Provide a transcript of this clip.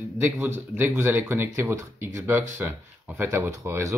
Dès que vous allez connecter votre Xbox en fait à votre réseau,